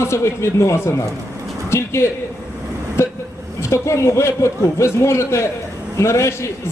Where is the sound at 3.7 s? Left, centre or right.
Left.